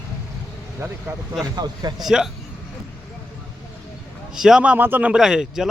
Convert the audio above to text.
झाले का? श्या मामाचा नंबर आहे ज्याला.